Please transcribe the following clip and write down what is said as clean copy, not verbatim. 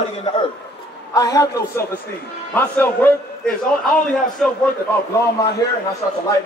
In the earth. I have no self-esteem. My self-worth is, I only have self-worth if I blonde my hair and I start to lighten.